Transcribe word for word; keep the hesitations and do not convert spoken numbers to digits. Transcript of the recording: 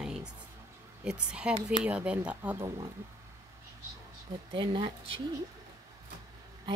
Nice. It's heavier than the other one, but they're not cheap. I